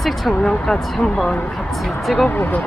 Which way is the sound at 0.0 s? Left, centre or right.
Centre.